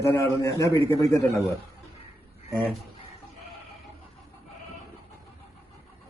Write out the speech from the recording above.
ഞാൻ പിടിക്കട്ടുണ്ടാവുക.